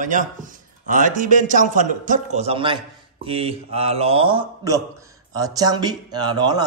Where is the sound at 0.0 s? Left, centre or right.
Right.